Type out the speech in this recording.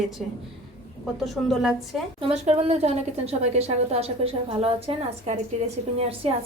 কত সুন্দর লাগছে। নমস্কার বন্ধু, জয়না কিচেন সবাইকে স্বাগত। আশা করি সবাই ভালো আছেন। আজকে আরেকটি রেসিপি নিয়ে আসছি।